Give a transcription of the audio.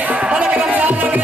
Malik Ramzan.